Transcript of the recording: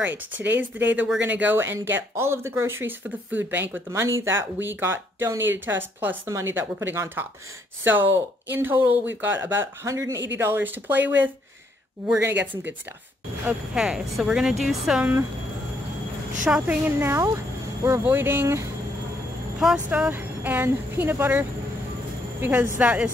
All right, today's the day that we're gonna go and get all of the groceries for the food bank with the money that we got donated to us, plus the money that we're putting on top. So in total, we've got about $180 to play with. We're gonna get some good stuff. Okay, so we're gonna do some shopping now. We're avoiding pasta and peanut butter because that is